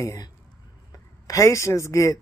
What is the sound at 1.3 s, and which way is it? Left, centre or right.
Speech, left.